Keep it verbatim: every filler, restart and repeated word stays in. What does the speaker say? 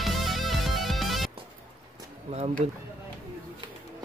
Maambon.